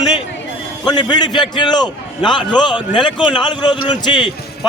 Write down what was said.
కొన్ని బీడీ ఫ్యాక్టరీల్లో నెలకు 4 రోజుల నుంచి.